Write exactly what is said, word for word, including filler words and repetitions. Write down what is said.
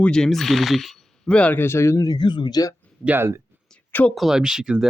U C'miz gelecek. Ve arkadaşlar, gördüğünüz gibi yüz U C geldi. Çok kolay bir şekilde.